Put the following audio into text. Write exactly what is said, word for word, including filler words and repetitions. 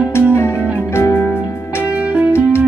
(no speech)